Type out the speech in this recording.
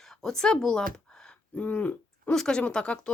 Оце була б, ну, скажімо так, актуальна.